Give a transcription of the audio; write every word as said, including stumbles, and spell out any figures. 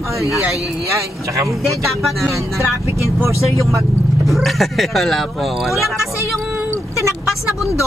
Ay, ay, ay. Tsaka Hindi, dapat may traffic enforcer yung mag... Wala po, wala po. Kulang kasi yung tinagpas na bundok.